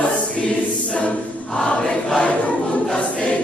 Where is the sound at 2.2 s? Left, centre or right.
Left.